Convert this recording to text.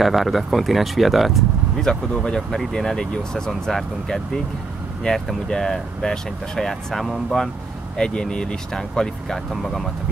Várod a kontinens viadalt? Bizakodó vagyok, mert idén elég jó szezont zártunk eddig. Nyertem ugye versenyt a saját számomban, egyéni listán kvalifikáltam magamat a